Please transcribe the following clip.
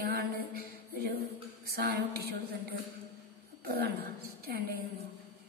ഒരു സാധനം ഒട്ടിച്ചു കൊടുത്തിട്ടുണ്ട്. അപ്പോൾ കണ്ടോ, സ്റ്റാൻഡ് ചെയ്യുന്നു.